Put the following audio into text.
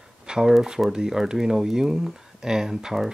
Power for the Arduino Yun and power